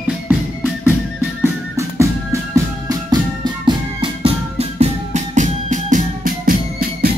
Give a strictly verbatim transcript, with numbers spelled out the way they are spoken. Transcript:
(no speech)